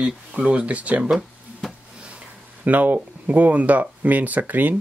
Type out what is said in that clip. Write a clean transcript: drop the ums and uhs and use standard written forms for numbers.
We close this chamber. Now go on the main screen.